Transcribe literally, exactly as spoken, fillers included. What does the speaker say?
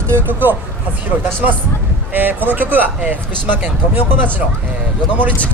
という曲を初披露いたします。えー、この曲は、えー、福島県富岡町の、えー、夜の森地区。